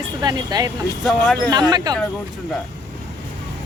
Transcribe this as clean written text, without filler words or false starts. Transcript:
ఇస్తుందని ధైర్యం. ఇస్తావా లేదా? నమ్మకం. ఇక్కడ కూర్చుంటా.